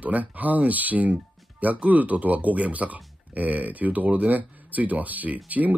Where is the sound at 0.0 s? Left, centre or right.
Right.